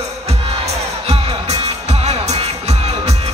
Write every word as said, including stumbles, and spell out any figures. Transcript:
Higher, higher, higher.